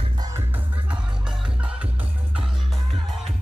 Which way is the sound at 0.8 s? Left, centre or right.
Centre.